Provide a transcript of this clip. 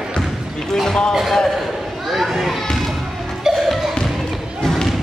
Between the ball and basket. Great team.